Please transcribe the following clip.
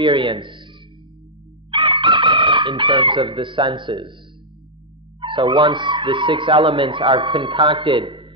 Experience in terms of the senses. So once the six elements are concocted